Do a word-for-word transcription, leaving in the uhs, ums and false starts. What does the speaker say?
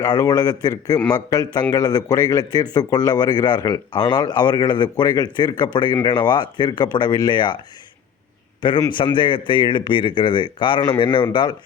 அலுவலகத்திற்கு மக்கள் தங்களது குறைகளை தீர்த்து கொள்ள வருகிறார்கள். ஆனால் அவர்களது குறைகள் தீர்க்கப்படுகின்றனவா, தீர்க்கப்படவில்லையா, பெரும் சந்தேகத்தை எழுப்பியிருக்கிறது. காரணம் என்னவென்றால்.